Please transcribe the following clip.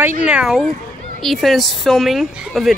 Right now, Ethan is filming a video.